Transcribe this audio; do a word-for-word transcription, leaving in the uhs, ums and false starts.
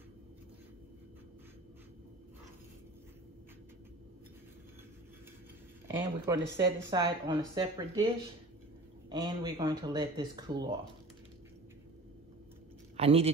And we're going to set aside on a separate dish, and we're going to let this cool off. I needed